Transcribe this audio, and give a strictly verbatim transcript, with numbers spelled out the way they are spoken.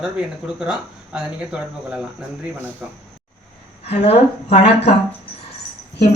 தொடர்பு என்ன கொடுக்குறோம், அதை நீங்கள் தொடர்பு கொள்ளலாம். நன்றி, வணக்கம். ஹலோ, வணக்கம். என்.